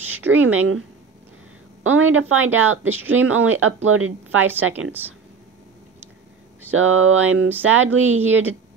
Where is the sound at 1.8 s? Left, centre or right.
Right.